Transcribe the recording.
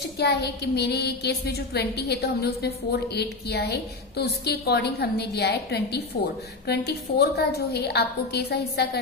क्या है कि मेरे केस में जो 20 है तो हमने उसमें 4 8 किया है, तो उसके अकॉर्डिंग हमने लिया है 24। 24 का जो है आपको कैसा हिस्सा करना।